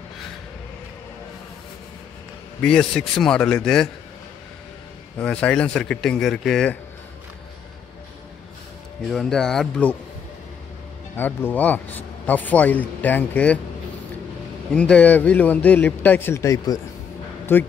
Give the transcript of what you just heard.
BS6 model இது. Silencer கிட்டு இங்கே இருக்குது. இது வந்து ஆட் ப்ளூவா டஃப் ஆயில் டேங்க்கு. இந்த வீல் வந்து lift axial type. தூக்கி.